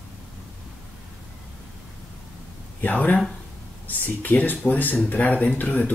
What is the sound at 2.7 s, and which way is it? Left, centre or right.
Speech, left.